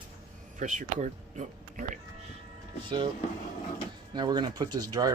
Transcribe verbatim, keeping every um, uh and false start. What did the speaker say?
Press record. Oh, all right. So now we're gonna put this dryer.